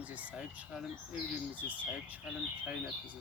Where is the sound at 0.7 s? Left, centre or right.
Centre.